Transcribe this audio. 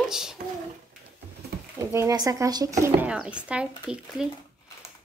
E vem nessa caixa aqui, né, ó, Star Pickle.